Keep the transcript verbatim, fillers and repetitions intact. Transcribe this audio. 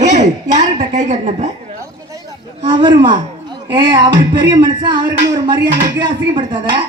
ஏய், யார்கிட்ட கை கட்டினப்ப? அவருமா? ஏ, அவர் பெரிய மனுஷன், அவருக்குன்னு ஒரு மரியாதை இருக்கு, அசிங்கப்படுத்தாத.